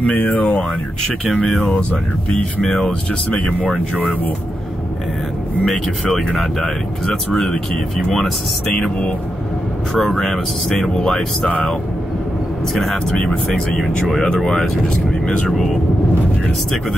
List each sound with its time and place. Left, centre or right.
0.0 s speech: left
2.6 s speech: centre
5.7 s speech: centre
9.9 s speech: centre
12.7 s speech: centre
15.2 s speech: left